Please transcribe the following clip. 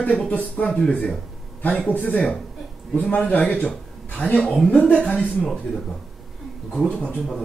때부터 습관 길르세요. 단위 꼭 쓰세요. 무슨 말인지 알겠죠? 단위 없는데 단위 쓰면 어떻게 될까? 그것도 감점받아.